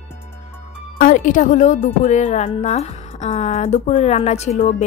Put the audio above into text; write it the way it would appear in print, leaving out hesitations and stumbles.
আর এটা হলো দুপুরের রান্না। দুপুরের রান্না ছিল।